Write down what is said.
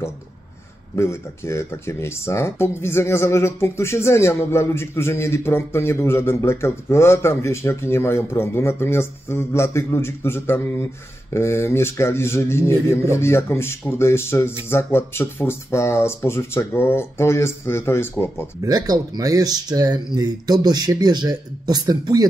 Prądu. Były takie miejsca. Punkt widzenia zależy od punktu siedzenia. No dla ludzi, którzy mieli prąd, to nie był żaden blackout, tylko a tam wieśnioki nie mają prądu. Natomiast dla tych ludzi, którzy tam mieszkali, żyli, nie wiem, mieli jakąś, kurde, jeszcze zakład przetwórstwa spożywczego, to jest kłopot. Blackout ma jeszcze to do siebie, że postępuje.